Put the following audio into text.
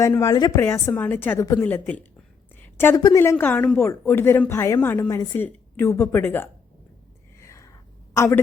വളരെ പ്രയാസമാണ് ചതുപ്പ് നിലത്തിൽ. ചതുപ്പ് നിലം കാണുമ്പോൾ ഒരുതരം ഭയമാണ് മനസ്സിൽ രൂപപ്പെടുക. അവിടെ.